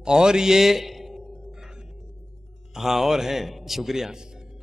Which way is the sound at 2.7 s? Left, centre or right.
Centre.